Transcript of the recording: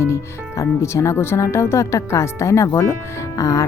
নিই, কারণ বিছানা গোছানোটাও তো একটা কাজ, তাই না বলো? আর